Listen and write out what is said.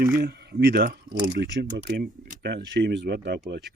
Vida olduğu için bakayım, ben şeyimiz var, daha kolay çıkar.